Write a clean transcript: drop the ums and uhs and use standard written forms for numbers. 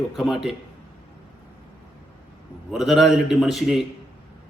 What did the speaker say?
ఒక్క మాటే, వరదరాజులరెడ్డి మనిషిని.